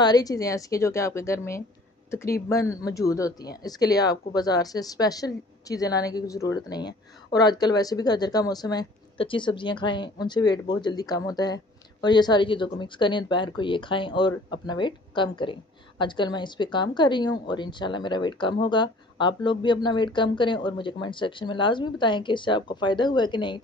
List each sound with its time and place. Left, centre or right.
0.0 s a woman's voice: centre